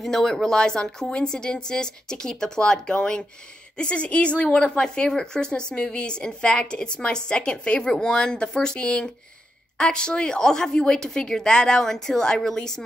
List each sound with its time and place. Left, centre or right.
0.0 s a woman's voice: centre